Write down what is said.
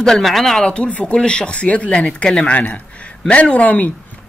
معانا على طول في كل الشخصيات اللي هنتكلم عنها. ماله رامي؟